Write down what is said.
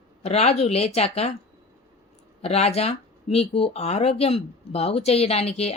రాజు లేచాక, రాజా, మీకు ఆరోగ్యం బాగు చేయడానికే.